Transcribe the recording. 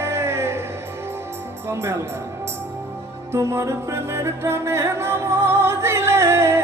কমবে হালকা। তোমার প্রেমের টানে নামজিলে।